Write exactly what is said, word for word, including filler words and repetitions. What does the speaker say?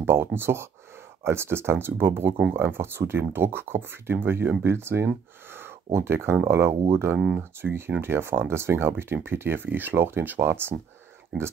Bowdenzug als Distanzüberbrückung einfach zu dem Druckkopf, den wir hier im Bild sehen. Und der kann in aller Ruhe dann zügig hin und her fahren. Deswegen habe ich den P T F E-Schlauch, den schwarzen, den